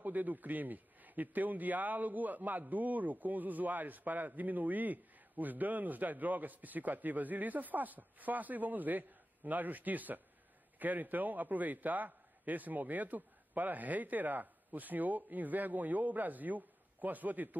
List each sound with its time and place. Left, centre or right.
0.0 s speech: right